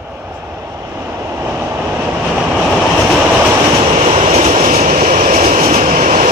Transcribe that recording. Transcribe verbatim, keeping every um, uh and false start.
(no speech)